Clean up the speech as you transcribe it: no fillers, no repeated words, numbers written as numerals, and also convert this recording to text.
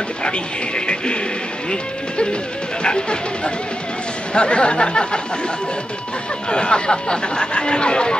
Para mí.